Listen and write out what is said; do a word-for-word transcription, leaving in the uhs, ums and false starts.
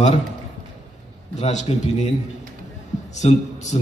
Dragi câmpineni, sunt, sunt.